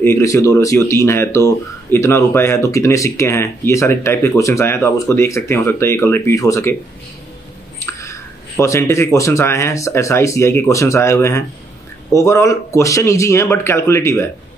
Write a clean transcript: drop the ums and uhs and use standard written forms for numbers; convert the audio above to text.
1:2:3 है तो इतना रुपए है तो कितने सिक्के हैं, ये सारे टाइप के क्वेश्चंस आए हैं, तो आप उसको देख सकते हैं, हो सकता है ये कल रिपीट हो सके। परसेंटेज के क्वेश्चंस आए हैं, SI CI के क्वेश्चंस आए हुए हैं। Overall question easy है बट कैलकुलेटिव है।